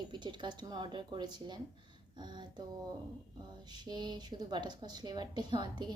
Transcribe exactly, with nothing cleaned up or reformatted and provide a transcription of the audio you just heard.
Repeated customer order করেছিলেন, তো সে শুধু বাটারস্কচ ফ্লেভারটাই আমার থেকে।